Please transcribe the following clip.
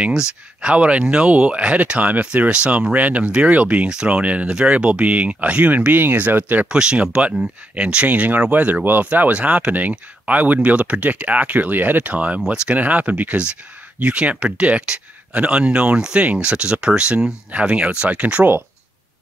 How would I know ahead of time if there was some random variable being thrown in, and the variable being a human being is out there pushing a button and changing our weather? Well, if that was happening, I wouldn't be able to predict accurately ahead of time what's going to happen, because you can't predict an unknown thing, such as a person having outside control.